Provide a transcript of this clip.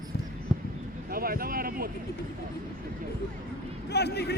Давай, давай, работай. Каждый.